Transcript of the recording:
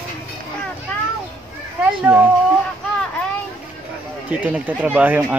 Hello! Dito nagtatrabaho yung